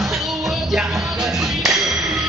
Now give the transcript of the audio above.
Yeah.